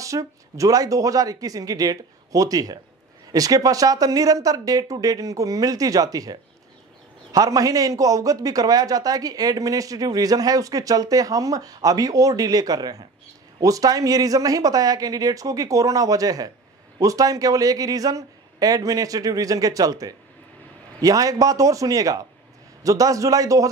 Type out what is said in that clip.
जुलाई 2021 इनकी डेट होती है। इसके पश्चात निरंतर date to date इनको मिलती जाती है। हर महीने इनको अवगत भी करवाया जाता है कि एडमिनिस्ट्रेटिव रीजन है, उसके चलते हम अभी और डिले कर रहे हैं। उस टाइम ये रीजन नहीं बताया कैंडिडेट्स को कि कोरोना वजह है, उस टाइम केवल एक ही reason, administrative reason के चलते। यहां एक बात और सुनिएगा, जो 10 जुलाई